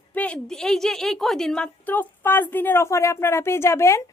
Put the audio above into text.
এই যে এই কয়দিন, মাত্র 5 দিনের অফারে আপনারা পেয়ে যাবেন।